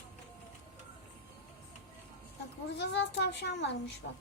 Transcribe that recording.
Bak burada da tavşan varmış bak.